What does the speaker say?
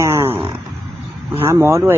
มาหาหมอด้วย